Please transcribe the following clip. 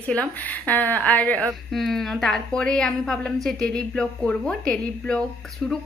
ছিলাম। আর তারপরে আমি ভাবলাম যে ডেলি ব্লগ করব। ডেলি ব্লগ শুরু।